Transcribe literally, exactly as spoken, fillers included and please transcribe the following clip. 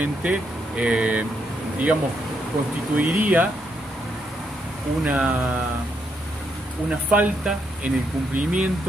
Eh, digamos, constituiría una, una falta en el cumplimiento.